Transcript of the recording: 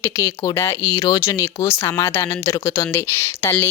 కూడా ఈరోజు నీకు సమాధానం దొరుకుతుంది. తల్లి.